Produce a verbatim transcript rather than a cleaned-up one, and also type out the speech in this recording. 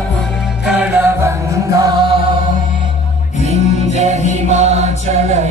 Utkal Banga, Vindhya Himachal.